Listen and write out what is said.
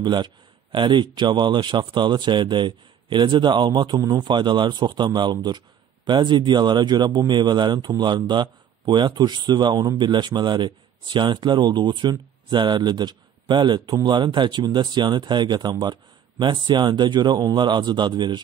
Bilər. Ərik, gavalı, şaftalı çəyirdəyi, eləcə də alma tumunun faydaları çoxdan məlumdur. Bəzi iddialara görə bu meyvələrin tumlarında boya turşusu və onun birləşmələri, siyanidlər olduğu üçün zərərlidir. Bəli, tumların tərkibində siyanid həqiqətən var. Məhz siyanidə görə onlar acı dad verir.